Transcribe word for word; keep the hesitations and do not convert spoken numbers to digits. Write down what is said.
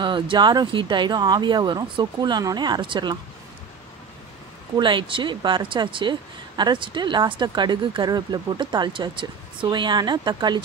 ஜாரும் heat ஆகிடும், ஆவியாக வரும். ஸோ கூலானோடனே அரைச்சிடலாம். கூலாயிடுச்சு, இப்போ அரைச்சாச்சு. அரைச்சிட்டு லாஸ்ட்டாக கடுகு கருவேப்பிலை போட்டு தாளிச்சாச்சு. சுவையான தக்காளி.